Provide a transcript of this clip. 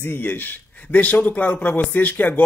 Deixando claro para vocês que agora